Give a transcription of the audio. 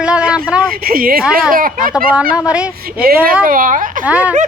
అంటున్నావు? ఏం చేసావా? అంత బాగున్నావు మరి. ఏం చేసావా? ఆ.